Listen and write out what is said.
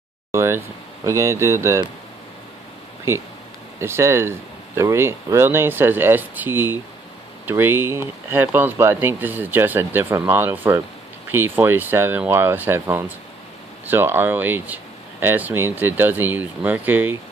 We're gonna do the P. It says the real name says ST3 headphones, but I think this is just a different model for P47 wireless headphones. So ROHS means it doesn't use mercury.